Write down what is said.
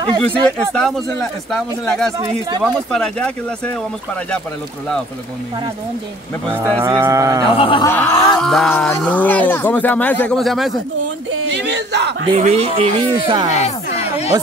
Inclusive estábamos en la gas y dijiste, vamos para allá, que es la sede, o vamos para allá, para el otro lado, fue lo que me dijiste. ¿Para dónde? Me pusiste a decir si para allá o para allá. Danu. ¿Cómo se llama ese? ¿Cómo se llama ese? ¿Dónde? Ibiza. Ibiza. O